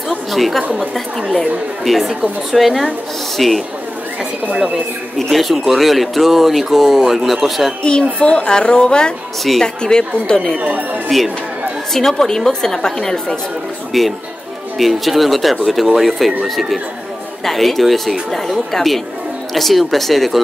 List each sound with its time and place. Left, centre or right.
0.3 s speech: centre
1.9 s speech: centre
5.3 s speech: centre
8.2 s a woman's voice: left
11.1 s a woman's voice: centre
13.9 s a woman's voice: centre